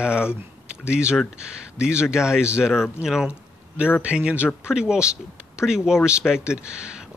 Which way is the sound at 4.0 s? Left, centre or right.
Centre.